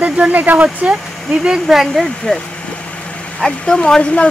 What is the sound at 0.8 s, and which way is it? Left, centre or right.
Speech, centre.